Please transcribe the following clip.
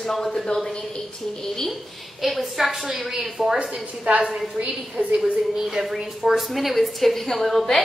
With the building in 1880. It was structurally reinforced in 2003 because it was in need of reinforcement. It was tipping a little bit.